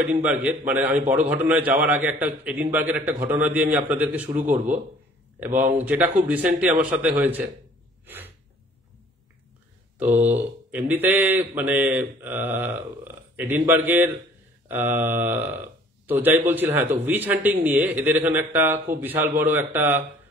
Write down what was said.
এডিনবার্গের, মানে আমি বড় ঘটনায় যাওয়ার আগে একটা এডিনবার্গের একটা ঘটনা দিয়ে আমি আপনাদেরকে শুরু করব, এবং যেটা খুব রিসেন্টলি আমার সাথে হয়েছে। তো এমনিতে মানে এডিনবার্গের তো যাই বলছিলাম, হ্যাঁ, তো which hunting নিয়ে এদের এখানে একটা খুব বিশাল বড় একটা